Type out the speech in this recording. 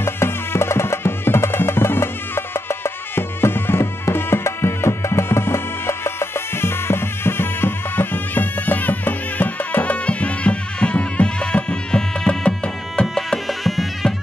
(no speech)